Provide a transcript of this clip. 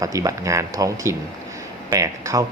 ปฏิบัติงานท้องถิ่น 8 เข้า